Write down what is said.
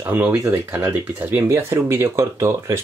A un nuevo vídeo del canal de Piezas. Bien, voy a hacer un vídeo corto.